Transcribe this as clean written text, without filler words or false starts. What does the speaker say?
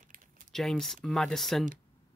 James Maddison.